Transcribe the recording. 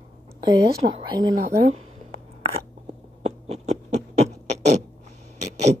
Hey, it's not raining out there.